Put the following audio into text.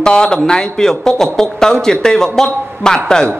តំណែងពីឪពុក ឪពុកទៅជាទេវបុត្របាត់ទៅ។